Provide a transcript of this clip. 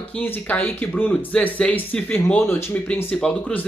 15, Kaique Bruno, 16, se firmou no time principal do Cruzeiro.